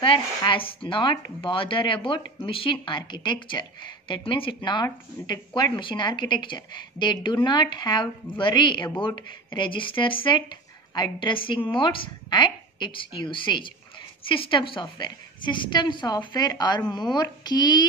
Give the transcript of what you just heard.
Has not bother about machine architecture. That means it not required machine architecture. They do not have worry about register set, addressing modes and its usage. System software. System software are more key.